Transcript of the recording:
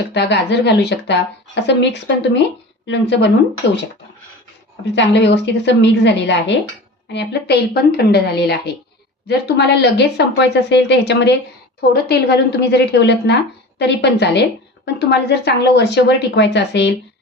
शकता, गाजर घालू शकता, असं मिक्स पण तुम्ही लोणचं बनवून ठेवू शकता. आपलं चांगलं व्यवस्थित असं मिक्स झालेलं आहे आणि आपलं तेल पण थंड झालेलं आहे. जर तुम्हाला लगेच संपवायचं असेल तर ह्याच्यामध्ये थोडं तेल घालून तुम्ही जरी ठेवलं ना तरी पण चालेल, पण तुम्हाला जर चांगलं वर्षभर टिकवायचं असेल.